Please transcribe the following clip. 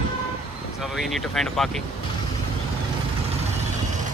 So we need to find a parking.